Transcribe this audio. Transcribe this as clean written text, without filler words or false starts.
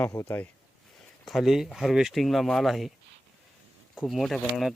होत आहे. खाली हार्वेस्टिंगला माल आहे खूप मोठ्या प्रमाणात.